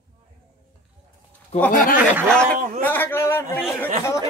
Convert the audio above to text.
Kowe. Kelelen.